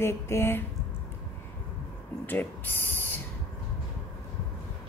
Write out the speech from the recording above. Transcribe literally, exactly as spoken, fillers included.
देखते हैं ड्रिप्स।